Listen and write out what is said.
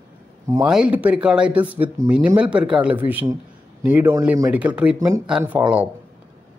Mild pericarditis with minimal pericardial effusion need only medical treatment and follow-up.